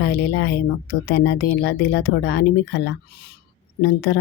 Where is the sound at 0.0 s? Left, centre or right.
Left.